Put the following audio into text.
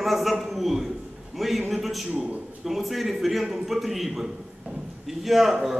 Нас забули, ми їм не до чого. Тому цей референдум потрібен. І я